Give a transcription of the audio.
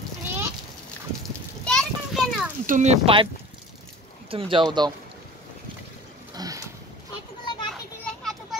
তুমি পাইপ, তুমি যাও দাও। এতগুলো গাছে দিলে এতগুলো।